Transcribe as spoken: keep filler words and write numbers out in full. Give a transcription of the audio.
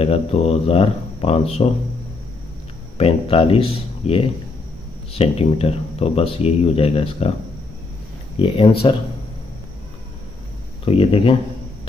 दो हज़ार पाँच सौ पैंतालीस ये सेंटीमीटर। तो बस यही हो जाएगा इसका ये आंसर। तो ये देखें।